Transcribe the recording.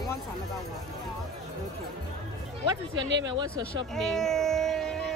Want another one? Okay. What is your name and what's your shop name?